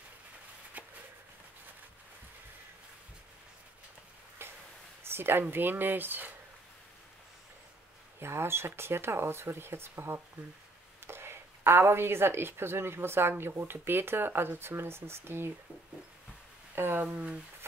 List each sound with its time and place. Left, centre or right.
0.8 s a sound: right
4.4 s a sound: right
5.5 s a woman's voice: right
8.2 s a woman's voice: right
16.7 s speech: right
17.0 s speech: right